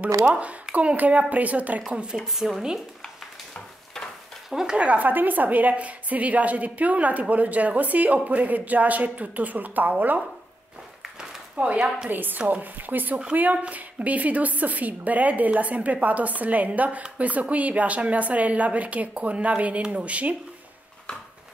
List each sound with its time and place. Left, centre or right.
0.2 s a woman's voice: right
1.9 s speech: centre
4.5 s speech: centre
4.7 s a woman's voice: right
11.5 s a woman's voice: right
12.1 s a woman's voice: right
21.1 s a sound: left